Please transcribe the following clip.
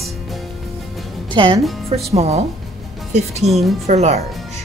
10 for small, 15 for large.